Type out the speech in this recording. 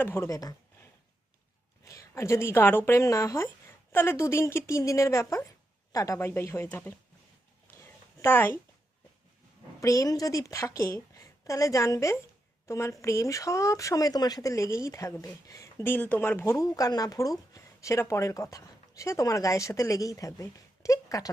ভরবে না। আর যদি গাঢ় প্রেম না হয় তাহলে দুদিন কি 3 দিনের ব্যাপার, tata bye bye হয়ে যাবে। তাই প্রেম যদি থাকে তাহলে জানবে তোমার প্রেম সব সময় তোমার সাথে লেগেই থাকবে। দিল তোমার ভরুক আর না ভরুক সেটা পরের কথা, সে তোমার গায়ের সাথে লেগেই থাকবে, ঠিক কাঁঠাল।